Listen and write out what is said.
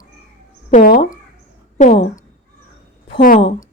প, প, ফ।